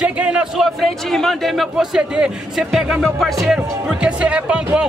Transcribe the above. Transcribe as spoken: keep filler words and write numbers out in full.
Cheguei na sua frente e mandei meu proceder. Cê pega meu parceiro, porque cê é panguão.